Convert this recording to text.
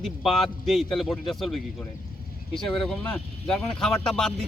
বাদ দেই তাহলে বডিটা চলবে কি করে? হিসাব এরকম না, যার কারণে খাবারটা বাদ দিচ্ছি।